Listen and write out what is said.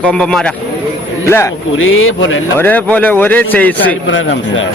കൊമ്പന്മാരാ അല്ലേ? ഒരേപോലെ. ഒരേപോലെ, ഒരേ സൈസ്.